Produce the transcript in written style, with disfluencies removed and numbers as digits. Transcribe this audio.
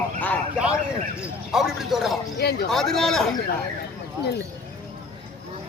சாமி அப்படி இப்படி சொல்றான். அதனால.